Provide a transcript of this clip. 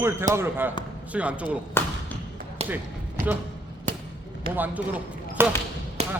몸을 대각으로 봐요. 스윙 안쪽으로. 오케이. 쭉. 몸 안쪽으로. 쭉. 하나.